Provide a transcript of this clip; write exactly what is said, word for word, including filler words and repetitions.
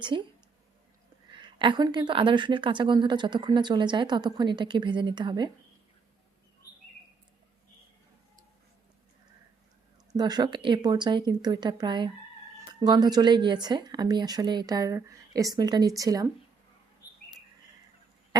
এখন কিন্তু আদা রসুনের কাঁচা গন্ধটা যতক্ষণ না চলে যায় ততক্ষণ এটাকে ভেজে নিতে হবে। দর্শক, এ পর্যায়ে কিন্তু এটা প্রায় গন্ধ চলেই গিয়েছে। আমি আসলে এটার স্মেলটা নিচ্ছিলাম।